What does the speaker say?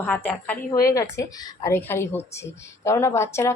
ভাত এক হাঁড়ি হয়ে গেছে আর এক হাঁড়ি হচ্ছে, কেননা বাচ্চারা।